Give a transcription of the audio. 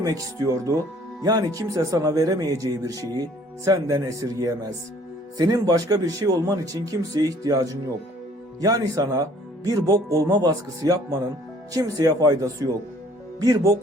Demek istiyordu? Yani kimse sana veremeyeceği bir şeyi senden esirgeyemez. Senin başka bir şey olman için kimseye ihtiyacın yok. Yani sana bir bok olma baskısı yapmanın kimseye faydası yok. Bir bok.